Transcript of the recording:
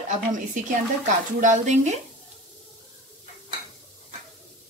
अब हम इसी के अंदर काजू डाल देंगे।